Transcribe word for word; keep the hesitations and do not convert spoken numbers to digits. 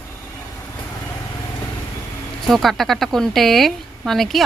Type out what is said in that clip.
So కట్ట కట్ట కొంటే మనకి.